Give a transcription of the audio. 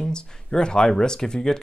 You're at high risk if you get